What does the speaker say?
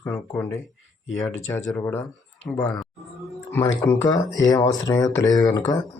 కొనుక్కోండి. ఈ add charger కూడా బాగా మనకి ఇంకా ఏం అవసరమో తెలియదు కనుక.